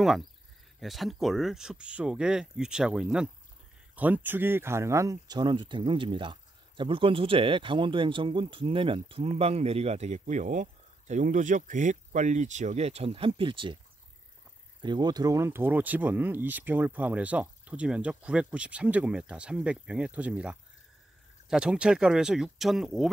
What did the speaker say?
조용한 산골 숲속에 위치하고 있는 건축이 가능한 전원주택 용지입니다. 자, 물건 소재 강원도 횡성군 둔내면 둔방내리가 되겠고요. 자, 용도지역 계획관리지역의 전 한 필지, 그리고 들어오는 도로 지분 20평을 포함을 해서 토지 면적 993제곱미터 300평의 토지입니다. 자, 정찰가로에서 6,500